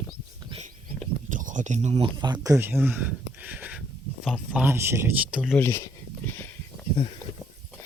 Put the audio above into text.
Cho khó thì nó mà phá cơ chứ, phá phá sẽ là chỉ tôi luôn đi.